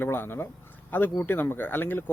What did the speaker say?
ആകുന്നുണ്ടോ അത് കൂട്ടി നമുക്ക്, അല്ലെങ്കിൽ.